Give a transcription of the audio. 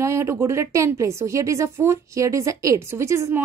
Now you have to go to the 10 place. So here it is a 4, here it is a 8. So which is the smallest?